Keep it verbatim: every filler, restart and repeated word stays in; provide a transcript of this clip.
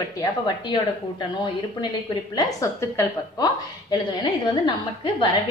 வட்டி. அப்போ வட்டியோட கூட்டணும். இருப்பு நிலை குறிப்பில் சொத்துக்கள் பக்கம் எழுதணும். ஏன்னா இது வந்து நமக்கு வர.